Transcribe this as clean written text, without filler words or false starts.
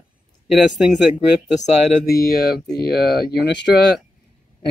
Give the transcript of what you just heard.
It has things that grip the side of the Unistrut.